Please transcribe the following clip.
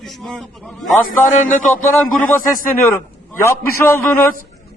Hastane önünde toplanan gruba sesleniyorum. Yapmış olduğunuz